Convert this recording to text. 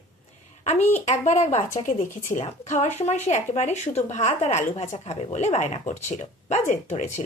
আমি একবার এক বাচ্চাকে দেখেছিলাম, খাওয়ার সময় সে একেবারে শুধু ভাত আর আলু ভাজা খাবে বলে বায়না করছিল বা জেদ ধরেছিল।